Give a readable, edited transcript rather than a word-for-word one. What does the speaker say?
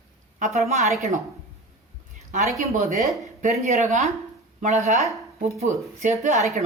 அப்புறமா அரைக்கணும். அரைக்கும்போது பெருஞ்சீரகம், மிளகா, உப்பு சேர்த்து அரைக்கணும்.